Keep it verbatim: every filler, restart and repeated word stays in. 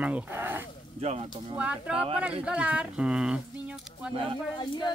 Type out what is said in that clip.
Mango. Yo me comí cuatro por el dólar. Mm. Niños, cuatro por el dólar.